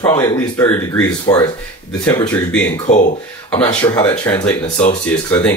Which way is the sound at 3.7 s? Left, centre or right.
Left.